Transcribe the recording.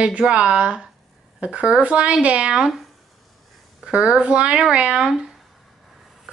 Draw a curved line down, curved line around,